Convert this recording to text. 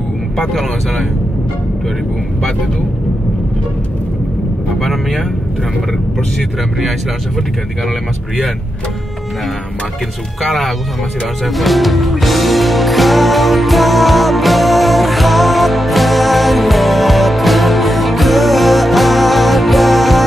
2004 kalau nggak salah ya. 2004 itu apa namanya, posisi drummernya Sheila on Seven digantikan oleh Mas Brian. Nah, makin suka lah aku sama Sheila on Seven. Kau tak berhak tanyakan keadaan.